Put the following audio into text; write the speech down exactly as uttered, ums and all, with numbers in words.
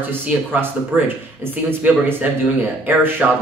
To see across the bridge. And Steven Spielberg, instead of doing an air shot